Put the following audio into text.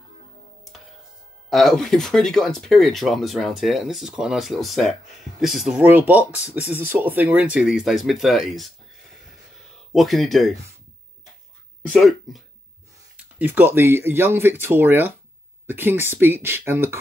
We've really got into period dramas around here, and this is quite a nice little set. This is the Royal Box. This is the sort of thing we're into these days, mid-30s. What can you do? So, you've got the Young Victoria, the King's Speech, and the